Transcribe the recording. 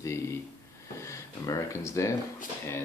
The Americans there, and.